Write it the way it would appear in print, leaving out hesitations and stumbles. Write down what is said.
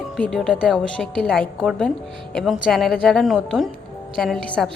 ভিডিওটাতে অবশ্যই একটি লাইক করবেন এবং চ্যানেলে যারা নতুন চ্যানেলটি সাবস্ক্রাইব।